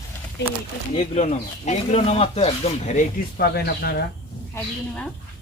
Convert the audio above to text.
এগুলো নামা তো একদম ভ্যারাইটিস পাবেন আপনারা। অ্যাগ্লোনিমা।